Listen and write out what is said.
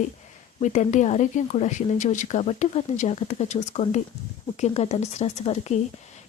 మీ తండ్రి ఆరోగ్యం కూడా క్షీణించవచ్చు కాబట్టి వారిని జాగ్రత్తగా చూసుకోండి. ముఖ్యంగా ధనుసు రాశి వారికి.